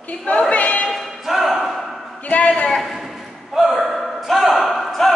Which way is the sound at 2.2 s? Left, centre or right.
Left.